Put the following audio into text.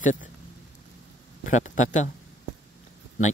Fifth Prepaka.